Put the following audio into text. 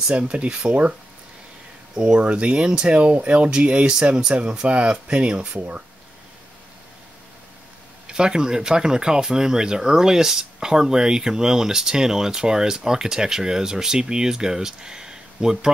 754 or the Intel LGA 775 Pentium 4. If I can recall from memory, the earliest hardware you can run Windows 10 on as far as architecture goes or CPUs goes would